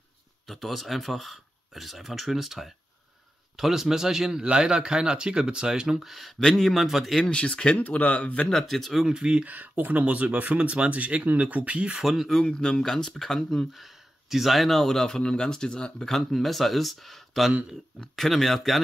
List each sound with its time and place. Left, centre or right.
0.5 s a man's voice: centre
7.2 s speech: left
8.5 s speech: centre
9.0 s speech: centre
9.5 s speech: right
12.0 s speech: centre
12.4 s speech: centre
16.1 s speech: centre